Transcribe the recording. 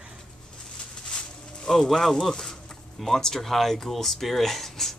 Oh wow, look! Monster High Ghoul Spirit.